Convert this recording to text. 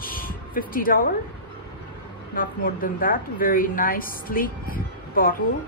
$50, not more than that. Very nice, sleek bottle.